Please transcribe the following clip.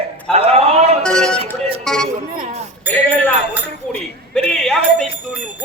தவறான மந்திரத்தை உபதேசம் செய்து பிள்ளைகளெல்லாம் ஒன்று கூடி பெரிய யாகத்தை.